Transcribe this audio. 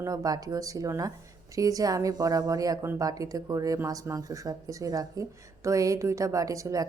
বাটিও ছিল না। ফ্রিজে আমি বরাবরই এখন বাটিতে করে মাছ মাংস সব কিছুই রাখি। তো এই দুইটা বাটি ছিল।